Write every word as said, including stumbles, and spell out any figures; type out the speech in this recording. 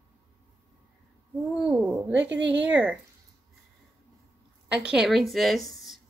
Ooh, look at the hair. I can't resist.